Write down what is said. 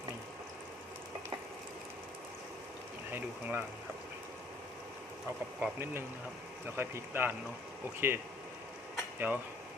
นี่ ให้ดูข้างล่างครับ เอากรอบๆนิดนึงนะครับ แล้วค่อยพลิกด้านเนาะโอเค เดี๋ยว